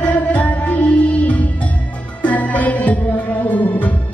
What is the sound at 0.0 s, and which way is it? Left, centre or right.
Music, left.